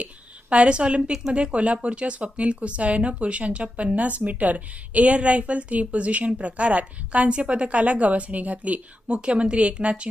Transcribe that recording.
Paris ऑलिम्पिकमध्ये कोल्हापूरच्या स्वप्नील कुसाळेनं पुरुषांच्या 50 metre air rifle three position प्रकारात कांस्य पदकाला गवसणी घातली. मुख्यमंत्री एकनाथ.